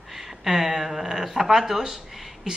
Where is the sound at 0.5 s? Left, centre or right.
Centre.